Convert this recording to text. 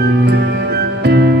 (no speech)